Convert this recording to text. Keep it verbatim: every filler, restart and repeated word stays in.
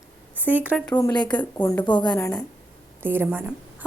Secret റൂമിലേക്ക് കൊണ്ടുപോകാനാണ് തീരുമാനം.